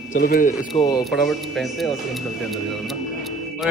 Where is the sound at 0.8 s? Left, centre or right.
Centre.